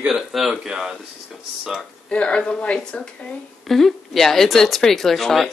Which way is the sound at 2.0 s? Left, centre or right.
Left.